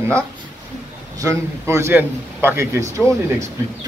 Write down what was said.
La, zot inn poz enn pake kestion, li'nn explik tou.